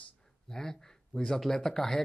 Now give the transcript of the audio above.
Né? O ex-atleta carrega